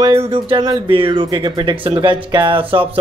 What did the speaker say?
YouTube channel BDK के prediction. तो guys कैसे आप?